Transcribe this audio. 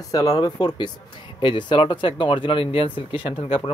Seller হবে 4 piece. এই যে সেলারটা হচ্ছে একদম original Indian silky শ্যান্টেন কাপড়ের।